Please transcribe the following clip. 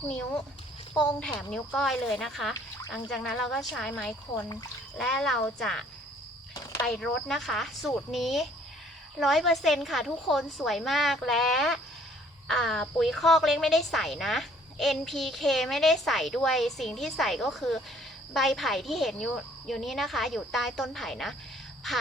นิ้วโป้งแถมนิ้วก้อยเลยนะคะ หลังจากนั้นเราก็ใช้ไม้คนและเราจะ ไปรดนะคะ สูตรนี้ 100%ค่ะทุกคนสวยมากและ ปุ๋ยคอกเล็กไม่ได้ใส่นะ NPK ไม่ได้ใส่ด้วยสิ่งที่ใส่ก็คือใบไผ่ที่เห็นอยู่นี้นะคะ อยู่ใต้ต้นไผ่นะ